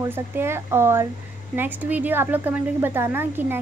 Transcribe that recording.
बोल सकते हैं। और नेक्स्ट वीडियो आप लोग कमेंट करके बताना कि नेक्स्ट।